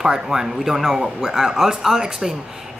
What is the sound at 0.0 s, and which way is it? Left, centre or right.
Speech, centre.